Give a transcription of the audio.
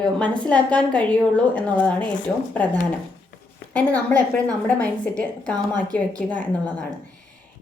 മനസ്സിലാക്കാൻ കഴിയുള്ളൂ എന്നുള്ളതാണ് ഏറ്റവും പ്രധാനം. അതിന് നമ്മളെപ്പോഴും നമ്മുടെ മൈൻഡ് സെറ്റ് കാമാക്കി വയ്ക്കുക എന്നുള്ളതാണ്.